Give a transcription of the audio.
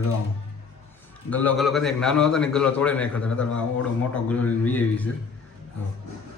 ગલ્લો ગલ્લો કરી એક નાનો હતો ને, ગલ્લો તોડી નાખ્યો હતો. અત્યારે ઓડો મોટો ગલ્લો લઈને વી આવી છે.